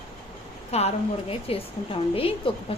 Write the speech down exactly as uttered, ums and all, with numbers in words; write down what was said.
కారం ఊరగాయ చేసుకుంటామండి. తొక్కు.